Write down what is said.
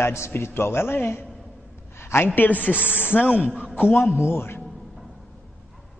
Espiritual, ela é. A intercessão com amor.